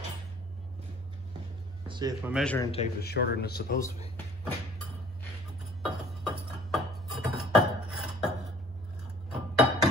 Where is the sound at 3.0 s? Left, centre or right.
Left.